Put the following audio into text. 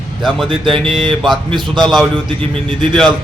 त्यामध्ये त्यांनी बातमीसुद्धा लावली होती की मी निधी द्याल.